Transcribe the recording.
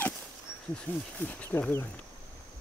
Ixtaxi.